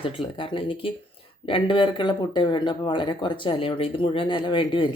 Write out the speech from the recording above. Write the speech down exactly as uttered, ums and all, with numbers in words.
എടുത്തിട്ടുള്ളത്. കാരണം എനിക്ക് രണ്ട് പേർക്കുള്ള പുട്ടേ വേണ്ടൂ. അപ്പോൾ വളരെ കുറച്ച് ഇലയുള്ളൂ, ഇത് മുഴുവൻ ഇല വേണ്ടി വരില്ല.